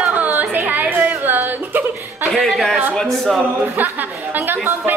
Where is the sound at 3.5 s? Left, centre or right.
Right.